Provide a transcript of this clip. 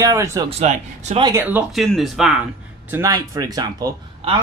Garage looks like. So if I get locked in this van tonight, for example, I'll